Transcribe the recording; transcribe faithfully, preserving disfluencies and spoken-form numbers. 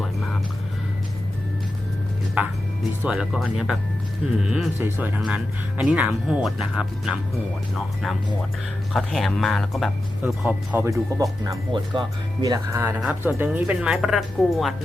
วยมาก เห็นปะนี่สวยแล้วก็อันเนี้ยแบบหืมสวยๆทั้งนั้น อันนี้หนามโหดนะครับหนามโหดเนาะหนามโหดเขาแถมมาแล้วก็แบบเออพอพอไปดูก็บอกหนามโหดก็มีราคานะครับ ส่วนตรงนี้เป็นไม้ประกวด